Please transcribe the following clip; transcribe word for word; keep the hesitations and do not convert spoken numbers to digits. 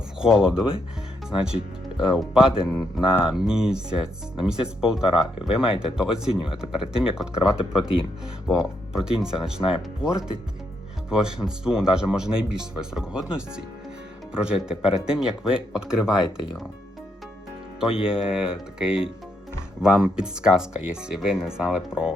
В холодові, значить, е, впаде на місяць, на місяць-полтора. І ви маєте то оцінювати перед тим, як відкривати протеїн. Бо протеїн це починає портити, по большинству, навіть може найбільш свій срок годності прожити перед тим, як ви відкриваєте його. То є такий вам підсказка, якщо ви не знали про.